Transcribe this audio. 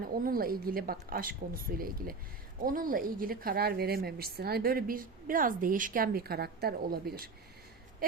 Onunla ilgili bak aşk konusuyla ilgili. Onunla ilgili karar verememişsin. Hani böyle biraz değişken bir karakter olabilir.